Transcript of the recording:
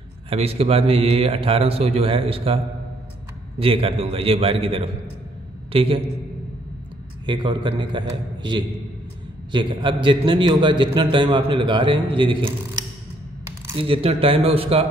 अब इसके बाद में ये 1800 जो है इसका ये कर दूंगा, ये बाहर की तरफ, ठीक है। एक और करने का है ये कर। अब जितना भी होगा, जितना टाइम आपने लगा रहे हैं, ये देखें ये जितना टाइम है उसका।